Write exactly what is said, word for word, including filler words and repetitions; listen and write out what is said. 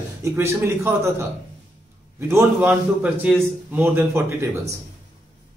Equation में लिखा होता था, we don't want to purchase more than forty tables.